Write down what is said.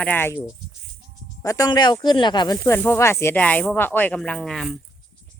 ดาอยู่ ก็ต้องได้เอาขึ้นแล้วค่ะเพื่อนๆเพราะว่าเสียดายเพราะว่าอ้อยกำลังงาม